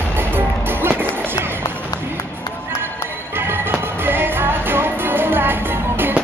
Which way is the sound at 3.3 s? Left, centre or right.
Right.